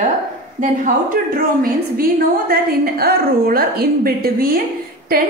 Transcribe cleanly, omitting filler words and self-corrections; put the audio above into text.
Then how to draw means, we know that in a ruler in between 10